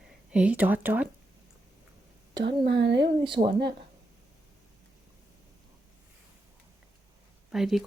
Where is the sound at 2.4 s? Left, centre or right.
Right.